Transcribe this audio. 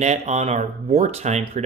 On our wartime production.